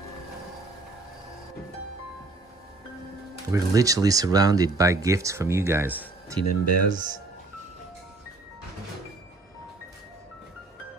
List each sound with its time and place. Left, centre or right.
3.4 s speech: centre
6.5 s speech: right